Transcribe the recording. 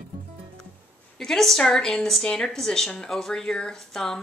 You're going to start in the standard position over your thumb